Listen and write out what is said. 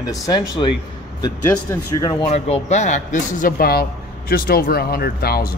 And essentially, the distance you're going to want to go back, this is about just over 100,000.